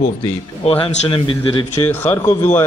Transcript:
Deyib. O həmçinin bildirib ki, Xarkov vilayəti.